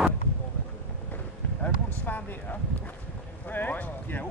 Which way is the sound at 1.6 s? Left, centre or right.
Left.